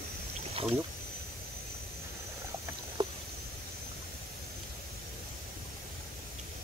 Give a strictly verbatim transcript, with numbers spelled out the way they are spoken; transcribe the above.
Con nhúc.